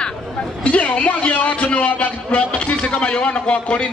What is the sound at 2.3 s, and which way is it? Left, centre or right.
A man's voice, left.